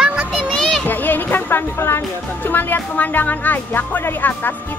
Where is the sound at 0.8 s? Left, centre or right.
Left.